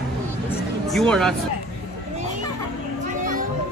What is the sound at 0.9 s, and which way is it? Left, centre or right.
Speech, centre.